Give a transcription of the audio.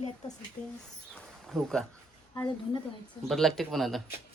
आता सध्या. हो का? आज धुणं धुवायचं. बरं लागते का पण आता?